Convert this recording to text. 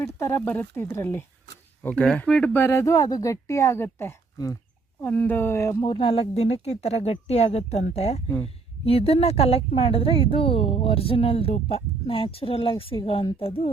ಥರ ಬರುತ್ತೆ ಇದರಲ್ಲಿ. ಲಿಕ್ವಿಡ್ ಬರೋದು, ಅದು ಗಟ್ಟಿ ಆಗುತ್ತೆ. ಒಂದು 3-4 ದಿನಕ್ಕೆ ಈ ಥರ ಗಟ್ಟಿ ಆಗುತ್ತಂತೆ. ಇದನ್ನ ಕಲೆಕ್ಟ್ ಮಾಡಿದ್ರೆ ಇದು ಒರಿಜಿನಲ್ ಧೂಪ, ನ್ಯಾಚುರಲ್ ಆಗಿ ಸಿಗೋ ಅಂಥದ್ದು.